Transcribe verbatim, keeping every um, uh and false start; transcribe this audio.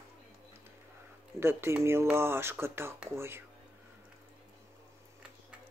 Да ты милашка такой.